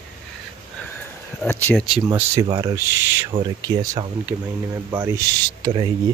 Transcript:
अच्छी अच्छी मस्त सी बारिश हो रखी है। सावन के महीने में बारिश तो रहेगी।